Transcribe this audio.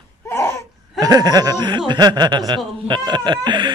ما شاء الله.